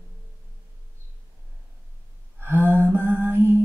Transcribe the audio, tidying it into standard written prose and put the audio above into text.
甘い。